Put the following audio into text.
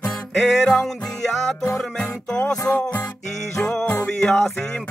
Era un día tormentoso y llovía sin